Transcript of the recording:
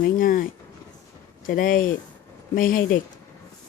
ง่ายๆ จะได้ ไม่ให้เด็ก